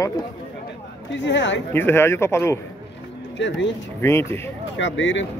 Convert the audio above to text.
Quanto? 15 reais. 15 reais e o topador? Que é 20. 20. Cadeira.